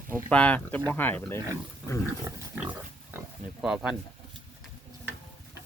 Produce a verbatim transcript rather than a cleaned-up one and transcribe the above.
หมูปลาจะบ่หายไปเลยครับ นี่พ่อพันธุ์